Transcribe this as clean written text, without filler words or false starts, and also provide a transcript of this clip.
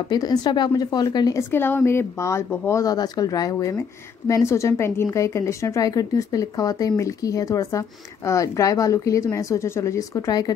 पे। तो इंस्टा पे आप मुझे फॉलो कर लें। इसके अलावा मेरे बाल बहुत ज़्यादा आजकल ड्राई हुए हैं, तो मैंने सोचा मैं पेंटीन का एक कंडीशनर ट्राई करती हूँ। उस पर लिखा हुआ था ये मिल्की है, थोड़ा सा ड्राई बालों के लिए, तो मैंने सोचा चलो जी इसको ट्राई करती।